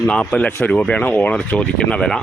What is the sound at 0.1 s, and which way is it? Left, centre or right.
Speech, centre.